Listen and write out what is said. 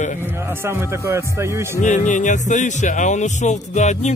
А самый такой отстающий. Не отстающий, а он ушел туда одним.